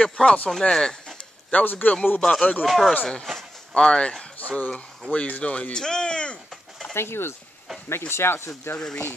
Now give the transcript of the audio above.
Props on that. That was a good move by Ugly Person. All right, so what he's doing? I think he was making shouts to WWE.